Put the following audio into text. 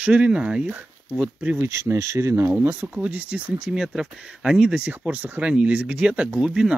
Ширина их, вот привычная ширина у нас около 10 сантиметров, они до сих пор сохранились. Где-то глубина.